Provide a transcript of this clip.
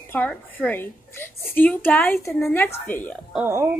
Part 3. See you guys in the next video. Oh.